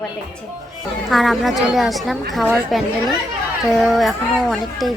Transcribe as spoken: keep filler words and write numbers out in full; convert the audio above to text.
আর আমরা চলে আসলাম খাওয়ার প্যান্ডেলে। তো এখনও অনেকটাই।